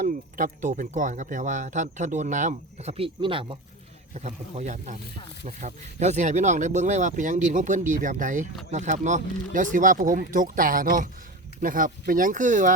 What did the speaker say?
จับตัวเป็นก้อนครับแปลว่าถ้าโดนน้ำนะครับพี่มีน้ำบ่ นะครับผมขออนุญาตน้ำนะครับเดี๋ยวสิให้พี่น้องได้เบิ่งเลยว่าเป็นหยังดินของเพิ่นดีแบบใดนะครับเนาะเดี๋ยวสิว่าพวกผมจกตาเนาะ นะครับ เป็นหยังคือว่า